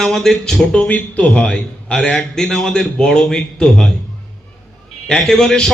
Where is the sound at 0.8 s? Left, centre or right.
Left.